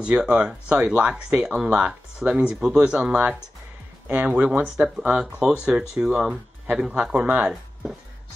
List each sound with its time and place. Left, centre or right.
0.0 s speech: centre
4.1 s speech: right
4.6 s speech: centre
7.2 s speech: right